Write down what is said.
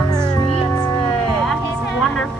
Street. Yeah, he's wonderful.